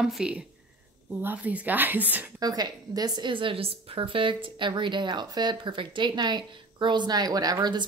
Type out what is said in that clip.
Comfy. Love these guys. Okay, this is a just perfect everyday outfit, perfect date night, girls night, whatever. This